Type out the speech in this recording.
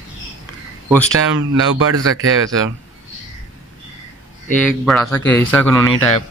उस time love birds रखे हुए थे, एक बड़ा सा केज था कॉलोनी टाइप।